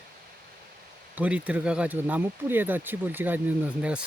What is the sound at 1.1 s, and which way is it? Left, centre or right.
Speech, centre.